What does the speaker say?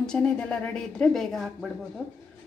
ಮುಂಚೆನೇ ಇದೆಲ್ಲ ರೆಡಿ ಇದ್ದರೆ ಬೇಗ ಹಾಕ್ಬಿಡ್ಬೋದು.